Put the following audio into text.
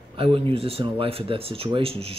I wouldn't use this in a life or death situation. You